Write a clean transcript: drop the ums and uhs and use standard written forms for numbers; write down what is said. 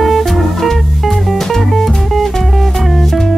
(no speech)